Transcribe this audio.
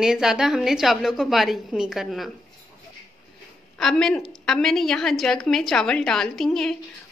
ज़्यादा हमने चावलों को बारीक नहीं करना। अब मैंने यहाँ जग में चावल डाल दिए हैं।